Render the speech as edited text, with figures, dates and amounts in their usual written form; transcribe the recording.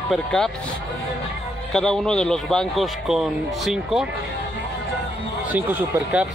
Supercabs, cada uno de los bancos con 5 Supercabs.